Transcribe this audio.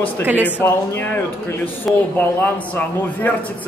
Колесо. Переполняют колесо баланса, оно вертится.